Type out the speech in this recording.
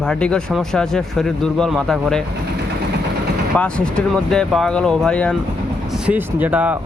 ভার্টিগোর সমস্যা আছে, শরীর দুর্বল, মাথা ঘোরে। পাস্ট হিস্ট্রির মধ্যে পাওয়া গেল ওভারিয়ান সিস্ট, যেটা